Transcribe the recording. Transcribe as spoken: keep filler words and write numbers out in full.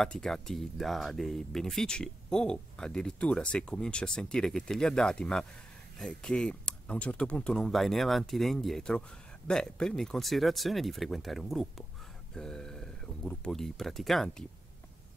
Pratica ti dà dei benefici, o addirittura se cominci a sentire che te li ha dati ma eh, che a un certo punto non vai né avanti né indietro, beh, prendi in considerazione di frequentare un gruppo, eh, un gruppo di praticanti.